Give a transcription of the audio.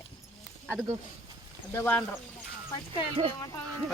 అదిగో అదో బాండ్రు.